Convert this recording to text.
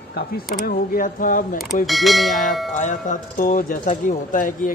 काफ़ी समय हो गया था, मैं कोई वीडियो नहीं आया था, तो जैसा कि होता है कि।